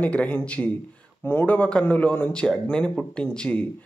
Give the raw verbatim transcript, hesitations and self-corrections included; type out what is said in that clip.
గ్రహించి మూడవ కన్నులో నుంచి అగ్నిని పుట్టించి.